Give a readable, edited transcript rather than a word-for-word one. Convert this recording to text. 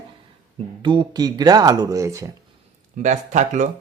2 কিগ্রা আলু রয়েছে। ব্যাস থাকলো।